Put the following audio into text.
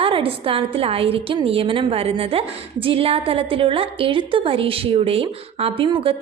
അടിസ്ഥാനത്തിലായിരിക്കും നിയമനം വരുന്നത്. ജില്ലാതലത്തിലുള്ള എഴുത്തു പരീക്ഷയുടെയും അഭിമുഖ.